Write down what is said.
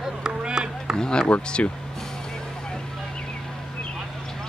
Well, that works too.